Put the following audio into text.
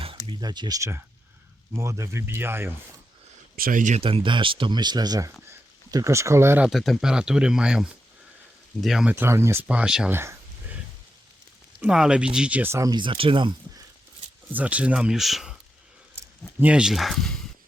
Widać jeszcze młode wybijają. Przejdzie ten deszcz, to myślę, że tylko cholera, te temperatury mają diametralnie spaść, ale no ale widzicie sami, zaczynam już nieźle.